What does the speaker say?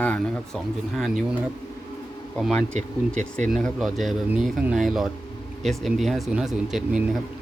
นะครับ 2.5 นิ้วนะครับ ประมาณ7คูณ7เซนนะครับ หลอดใหญ่แบบนี้ข้างในหลอด SMD 50507 มิลนะครับ